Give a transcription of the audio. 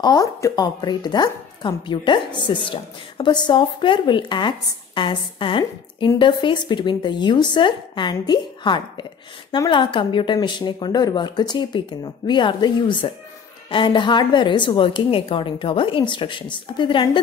Or to operate the computer system. അപ്പോൾ software will acts as an interface between the user and the hardware. നമ്മൾ ആ computer മെഷീനെ കൊണ്ട് ഒരു work ചെയ്യിപ്പിക്കുന്നു. We are the user and hardware is working according to our instructions. അപ്പോൾ ഇത് രണ്ട്